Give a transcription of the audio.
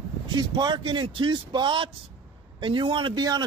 She's parking in two spots, and you want to be on a